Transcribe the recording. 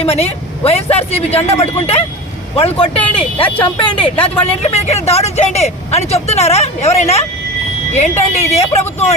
చేయమని వైఎస్ఆర్సీపీ జెండా పట్టుకుంటే వాళ్ళు కొట్టేయండి, లేకపోతే చంపేయండి, లేకపోతే వాళ్ళ ఇంటి మీదకి దాడులు చేయండి అని చెప్తున్నారా ఎవరైనా? ఏంటండి ఇది? ఏ ప్రభుత్వం?